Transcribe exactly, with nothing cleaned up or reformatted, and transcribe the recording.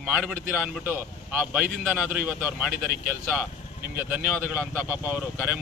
ಮಾಡಿಬಿಡ್ತೀರಾ ಅಂದ್ಬಿಟ್ಟು ಆ ಭಯದಿಂದನಾದರೂ ಇವತ್ತು ಅವ್ರು ಮಾಡಿದ್ದಾರೆ ಈ ಕೆಲಸ. ನಿಮಗೆ ಧನ್ಯವಾದಗಳು ಅಂತ ಪಾಪ ಅವರು ಕರೆ.